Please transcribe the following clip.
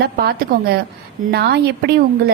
பார்த்துக்கோங்க. நான் எப்படி உங்களை